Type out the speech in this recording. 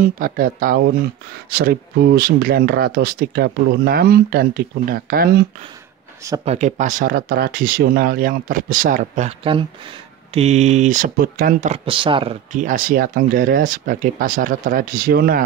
Pada tahun 1936 dan digunakan sebagai pasar tradisional yang terbesar, bahkan disebutkan terbesar di Asia Tenggara sebagai pasar tradisional.